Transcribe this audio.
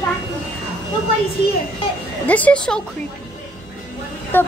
Nobody's here. This is so creepy. The